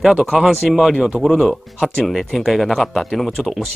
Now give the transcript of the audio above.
で、あと下半身周りのところのハッチのね、展開がなかったっていうのもちょっと惜し